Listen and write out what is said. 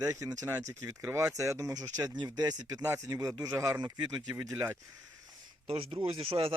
Деякі починають тільки відкриватися. Я думаю, що ще днів 10-15 днів буде дуже гарно квітнути і виділяти. Тож, друзі, що я зараз.